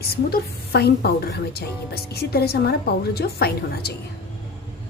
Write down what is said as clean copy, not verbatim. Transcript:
Smooth और fine powder हमें चाहिए, बस इसी तरह से हमारा पाउडर जो फाइन होना चाहिए।